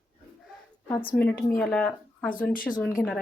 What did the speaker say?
5 minute मी याला अजून शिजवून घेणार आहे.